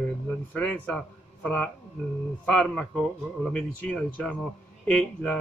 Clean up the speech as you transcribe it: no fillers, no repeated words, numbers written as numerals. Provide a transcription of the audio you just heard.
La differenza fra il farmaco o la medicina, diciamo, e la